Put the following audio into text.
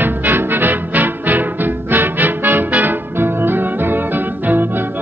(no speech)